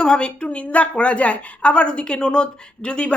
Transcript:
ভাবে একটু নিন্দা করা যায়, আবার ওদিকে ননদ যদি।